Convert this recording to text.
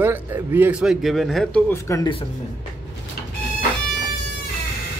अगर VXY given है तो उस कंडीशन में।